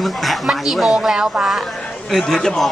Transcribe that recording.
มันแตะ มันกี่โมงแล้วป้า เดี๋ยวจะบอก